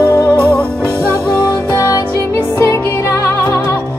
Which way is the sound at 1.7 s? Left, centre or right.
Left.